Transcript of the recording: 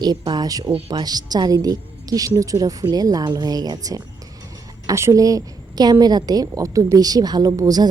এপাশ ওপাশ চারিদিক কৃষ্ণচূড়া ফুলে লাল হয়ে গেছে। আসলে ক্যামেরাতে অত বেশি ভালো বোঝা।